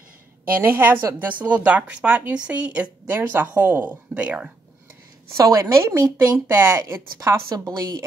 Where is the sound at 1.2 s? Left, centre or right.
Right.